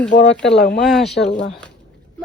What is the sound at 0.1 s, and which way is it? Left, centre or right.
Speech, left.